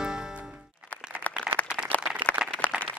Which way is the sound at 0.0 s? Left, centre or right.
Centre.